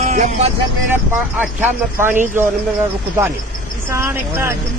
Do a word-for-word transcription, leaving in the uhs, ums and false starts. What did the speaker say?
जब से मेरा अच्छा में पानी जो मेरा रुकता नहीं। किसान एक।